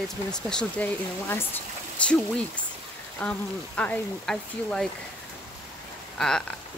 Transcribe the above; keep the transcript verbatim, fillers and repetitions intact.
It's been a special day in the last two weeks. Um, I, I feel like uh,